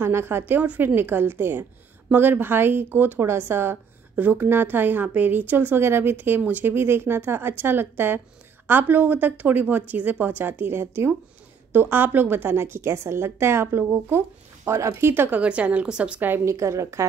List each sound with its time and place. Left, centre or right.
0.0 s speech: right
0.6 s a woman's voice: right
15.3 s speech: centre
16.4 s a woman's voice: right